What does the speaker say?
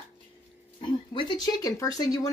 With the chicken, first thing you want